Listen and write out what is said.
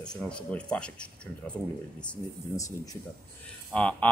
Все равно, что говорить, фашик, что-нибудь разруливали для населения, что это.